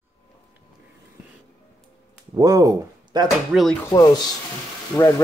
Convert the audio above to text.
Whoa, that's a really close red.